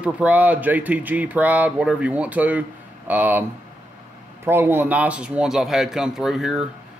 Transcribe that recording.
Pride, JTG Pride, whatever you want to. Probably one of the nicest ones I've had come through here.